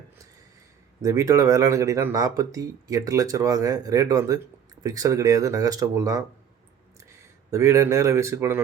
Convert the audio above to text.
இந்த வீட்டோட விலைன்னு கேட்டிங்கன்னா 48 லட்ச ரூபாங்க. ரேட் வந்து ஃபிக்ஸடு கிடையாது, நெகோஷியபிள் தான். இந்த வீடை நேரில் விசிட் பண்ண.